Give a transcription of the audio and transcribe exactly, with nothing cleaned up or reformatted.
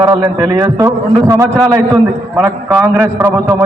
నేను తెలియజేస్తూ, రెండు సంవత్సరాలు అవుతుంది మన కాంగ్రెస్ ప్రభుత్వం.